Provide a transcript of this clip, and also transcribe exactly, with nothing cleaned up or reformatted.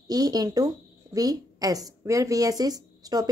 E into V S, where V S is stopping.